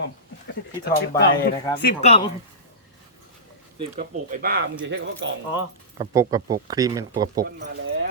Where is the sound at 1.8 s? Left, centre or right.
Left.